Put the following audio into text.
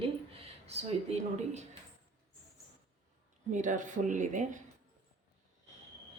So ಇದು ನೋಡಿ, mirror full ಇದೆ.